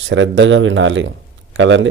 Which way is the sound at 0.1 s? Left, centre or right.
Right.